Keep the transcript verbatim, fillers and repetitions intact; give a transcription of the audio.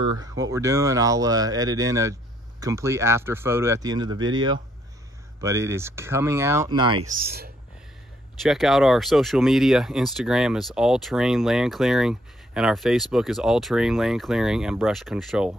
What we're doing, I'll uh, edit in a complete after photo at the end of the video, but it is coming out nice. Check out our social media. Instagram is All Terrain Land Clearing, and our Facebook is All Terrain Land Clearing and Brush Control.